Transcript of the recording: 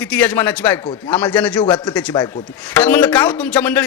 ती यजमानाची बायको होती. आम्हाला ज्यानं जीव घातलं त्याची बायको होती. त्याला म्हणलं, का हो तुमच्या मंडळी?